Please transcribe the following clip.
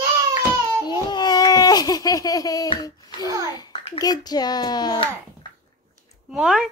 Yay! Good job. More?